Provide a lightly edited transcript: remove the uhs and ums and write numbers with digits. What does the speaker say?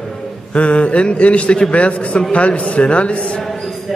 En içteki beyaz kısım pelvis renalis.